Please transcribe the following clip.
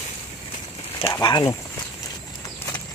Chà bá luôn.